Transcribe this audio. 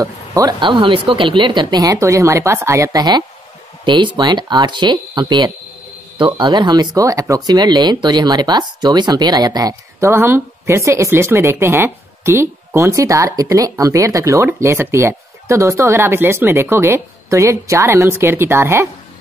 और अब हम इसको कैलकुलेट करते हैं तो ये हमारे पास आ जाता है 23.86 एम्पेयर। तो अगर हम इसको अप्रोक्सीमेट लें तो ये हमारे पास 24 एम्पेयर आ जाता है। तो अब हम फिर से इस लिस्ट में देखते हैं कि कौन सी तार इतने एम्पेयर तक लोड ले सकती है। तो दोस्तों अगर आप इस लिस्ट में देखोगे तो ये 4 mm स्क्वायर की तार है।